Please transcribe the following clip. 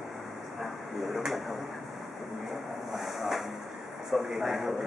Đúng là không. Xuân.